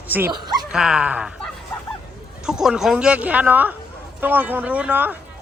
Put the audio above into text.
10ค่ะ ทุกคนคงแยกแยะเนาะทุกคนคงรู้เนาะ